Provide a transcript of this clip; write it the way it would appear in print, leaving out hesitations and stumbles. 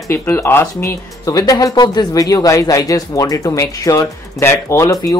People ask me. So with the help of this video guys, I just wanted to make sure that all of you